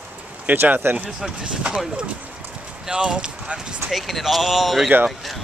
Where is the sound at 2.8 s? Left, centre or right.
Centre.